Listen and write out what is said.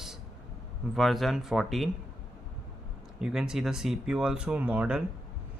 Version 14. You can see the CPU also, model.